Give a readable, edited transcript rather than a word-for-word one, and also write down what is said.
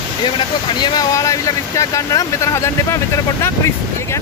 එහෙම නැතුව තනියම ඔයාලා ඇවිල්ලා රිස්ක් එකක් ගන්න නම් මෙතන හදන්න එපා. මෙතන පොඩ්ඩක් රිස්ක්. ඒ කියන්නේ.